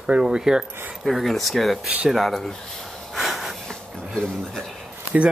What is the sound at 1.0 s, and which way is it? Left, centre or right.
Speech, centre.